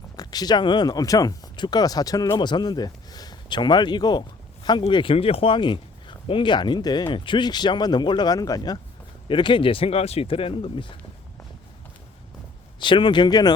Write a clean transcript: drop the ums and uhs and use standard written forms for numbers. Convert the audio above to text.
시장은 엄청 주가가 4천을 넘어섰는데 정말 이거 한국의 경제 호황이 온 게 아닌데 주식시장만 너무 올라가는 거 아니야? 이렇게 이제 생각할 수 있더라는 겁니다. 실물 경제는.